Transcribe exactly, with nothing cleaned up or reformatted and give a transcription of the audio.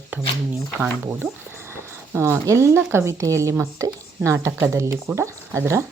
ಅರ್ಥವನ್ನು ನೀವು ಕಾಣ್ಬೋದು. ಎಲ್ಲ ಕವಿತೆಯಲ್ಲಿ ಮತ್ತು ನಾಟಕದಲ್ಲಿ ಕೂಡ ಅದರ.